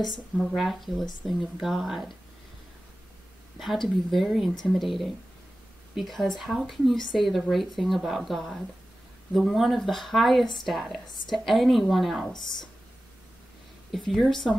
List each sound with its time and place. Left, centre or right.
0.4 s speech: centre
3.5 s speech: centre
13.9 s speech: centre